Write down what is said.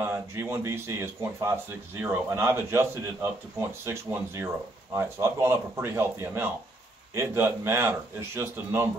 G1VC is 0.560, and I've adjusted it up to 0.610. All right, so I've gone up a pretty healthy amount. It doesn't matter. It's just a number.